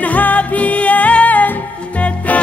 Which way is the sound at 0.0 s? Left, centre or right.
Left.